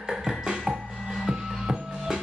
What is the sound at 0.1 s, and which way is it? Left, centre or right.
Music, centre.